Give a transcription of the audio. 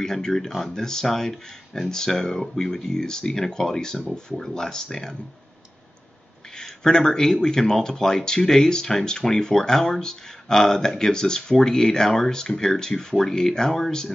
300 on this side, and so we would use the inequality symbol for less than. For number 8, we can multiply 2 days times 24 hours. That gives us 48 hours compared to 48 hours.